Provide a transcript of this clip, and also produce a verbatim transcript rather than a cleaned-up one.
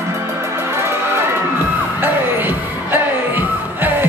Ay, ay, ay.